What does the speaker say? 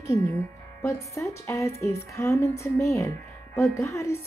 You, but such as is common to man. But God is